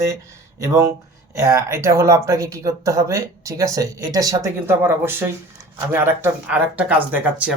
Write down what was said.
এবং এটা হলো আপনাকে কি করতে হবে, ঠিক আছে। এটার সাথে কিন্তু আবার অবশ্যই আমি আরেকটা কাজ দেখাচ্ছি।